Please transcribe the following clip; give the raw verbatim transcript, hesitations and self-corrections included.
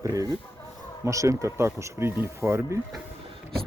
Привід. Машинка також в рідній фарбі.